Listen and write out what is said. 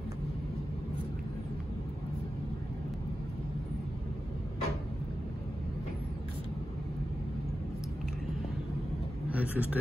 That's just